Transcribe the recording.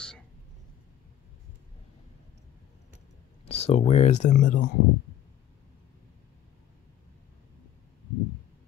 So where is the middle?